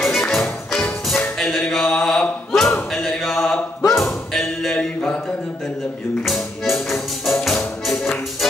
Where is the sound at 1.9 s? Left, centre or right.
Centre.